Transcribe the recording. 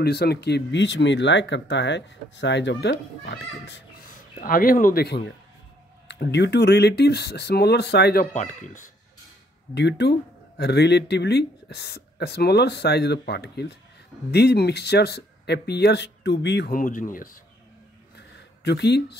Solution के बीच में लाई करता है size of the particles. आगे हम लोग देखेंगे due to relative smaller size of particles, due to relatively smaller size of the particles these mixtures appears to be homogeneous. जो कि।